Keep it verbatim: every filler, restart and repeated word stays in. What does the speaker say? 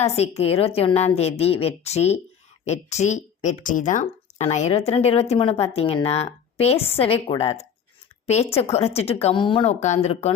ராசிக்கு இருபத்தி ஒன்றாம் தேதி வெற்றி, வெற்றி, வெற்றி தான். ஆனால் இருபத்தி ரெண்டு, இருபத்தி மூணு பார்த்தீங்கன்னா பேசவே கூடாது. பேச்சை குறைச்சிட்டு கம்முன்னு உட்காந்துருக்கணும்.